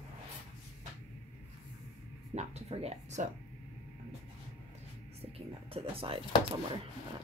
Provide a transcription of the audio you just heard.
Not to forget. So, sticking that to the side somewhere.